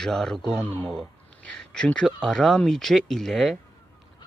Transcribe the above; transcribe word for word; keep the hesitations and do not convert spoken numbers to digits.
Jargon mu? Çünkü Aramice ile.